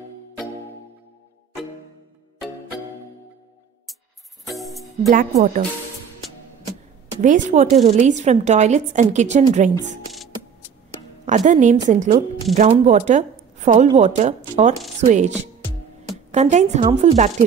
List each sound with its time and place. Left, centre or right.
4.5 s music: centre
5.3 s a woman's voice: centre
7.2 s a woman's voice: right
11.2 s a woman's voice: right